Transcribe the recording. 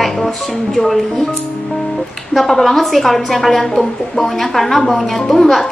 Lotion Jolie. Nggak apa-apa banget sih kalau misalnya kalian tumpuk baunya, karena baunya tuh nggak